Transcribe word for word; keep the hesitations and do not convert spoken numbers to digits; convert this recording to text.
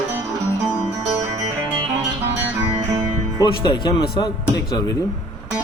Boştayken mesela tekrar vereyim.